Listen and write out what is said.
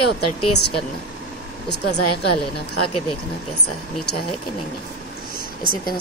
होता है? टेस्ट करना, उसका जायका लेना, खा के देखना कैसा है, मीठा है कि नहीं है। इसी तरह।